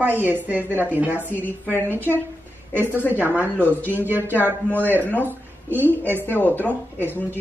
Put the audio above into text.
Y este es de la tienda City Furniture. Estos se llaman los Ginger Jar modernos y este otro es un